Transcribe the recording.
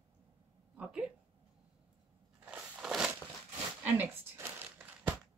Okay, and next.